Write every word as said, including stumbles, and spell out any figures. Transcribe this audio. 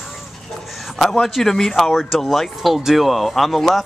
I want you to meet our delightful duo. On the left,